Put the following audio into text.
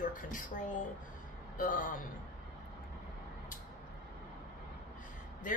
Or control. There.